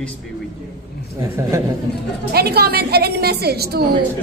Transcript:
Peace be with you. Any comment and any message to